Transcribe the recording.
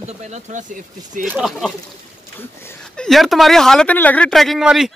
तो पहला थोड़ा सेफ। यार तुम्हारी हालत नहीं लग रही ट्रैकिंग वाली।